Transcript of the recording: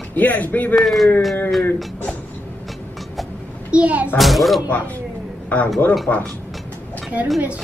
Yes, baby! Yes. Agora eu faço. Agora eu faço. Quero ver.